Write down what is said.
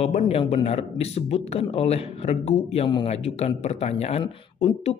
Jawaban yang benar disebutkan oleh regu yang mengajukan pertanyaan untuk